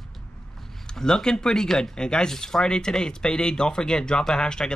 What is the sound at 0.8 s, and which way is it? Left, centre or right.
Speech, centre.